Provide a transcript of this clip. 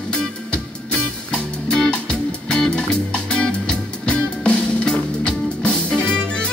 (no speech)